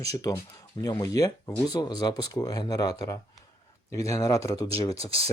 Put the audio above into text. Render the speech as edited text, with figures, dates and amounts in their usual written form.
Щитом. В ньому є вузол запуску генератора. Від генератора тут живиться все.